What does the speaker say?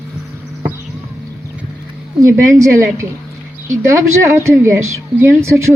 Nie będzie lepiej. I dobrze o tym wiesz. Wiem, co